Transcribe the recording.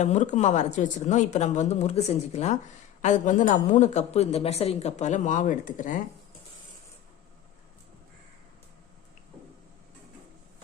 முறுக்கு மாவு அரைச்சி வச்சுருந்தோம். இப்போ நம்ம வந்து முறுக்கு செஞ்சுக்கலாம். அதுக்கு வந்து நான் 3 கப்பு இந்த மெஷரிங் கப்பால் மாவு எடுத்துக்கிறேன்.